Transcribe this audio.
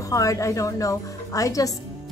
Hard, I don't know. I just